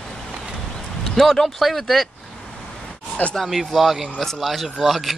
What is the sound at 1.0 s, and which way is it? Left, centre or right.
Speech, centre.